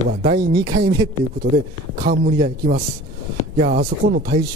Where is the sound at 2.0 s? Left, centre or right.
Right.